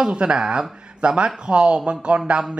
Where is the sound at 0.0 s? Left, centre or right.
Right.